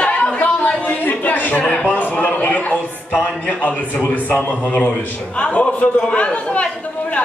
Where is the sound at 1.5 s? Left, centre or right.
Left.